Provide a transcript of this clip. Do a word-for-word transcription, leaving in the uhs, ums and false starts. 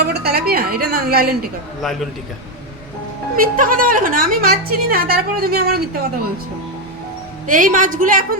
বড় তেলাপিয়া এটা না লাইলন টিকা? লাইলন টিকা। মিথ্যা কথা বলো কেন? আমি মাছ চিনি না, তারপরে তুমি আমার মিথ্যা কথা বলছো। এই মাছগুলো এখন।